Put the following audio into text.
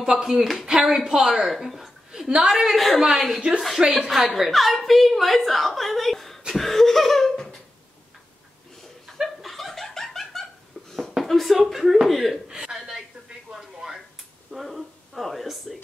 Fucking Harry Potter. Not even Hermione, just straight Hagrid. I'm being myself, I think. I'm so pretty. I like the big one more. Well, obviously.